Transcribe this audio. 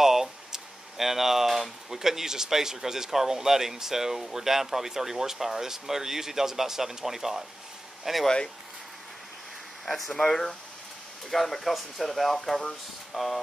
All. And we couldn't use a spacer because his car won't let him, so we're down probably 30 horsepower. This motor usually does about 725. Anyway, that's the motor. We got him a custom set of valve covers.